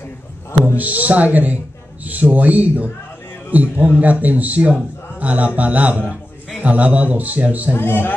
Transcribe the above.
Consagre su oído y ponga atención a la palabra. Alabado sea el Señor.